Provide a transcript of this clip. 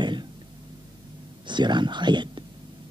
Сиран Хаят.